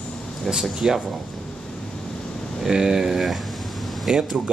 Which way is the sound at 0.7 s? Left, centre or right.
Centre.